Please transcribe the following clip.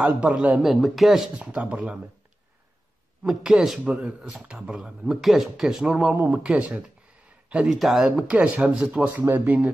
البرلمان، مكاش اسم تاع برلمان، مكاش اسم تاع برلمان، مكاش normalement مكاش. هذه تاع مكاش همزه وصل ما بين.